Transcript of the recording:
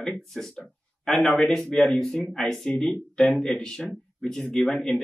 System. And nowadays we are using ICD 10th edition, which is given in the